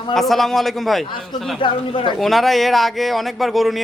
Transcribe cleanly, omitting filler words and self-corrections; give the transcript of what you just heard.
আসসালামু আলাইকুম ভাই। ওনারা এর আগে অনেকবার গরু নিয়ে।